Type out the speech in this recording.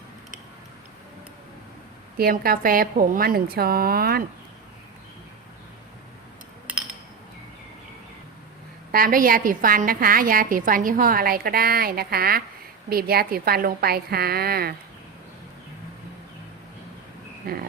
เตรียมกาแฟผงมา1ช้อน ตามด้วยยาสีฟันนะคะ ยาสีฟันยี่ห้ออะไรก็ได้นะคะ บีบยาสีฟันลงไปค่ะ